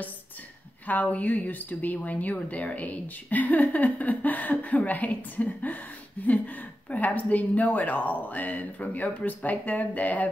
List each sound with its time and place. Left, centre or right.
0.8 s a woman's voice: left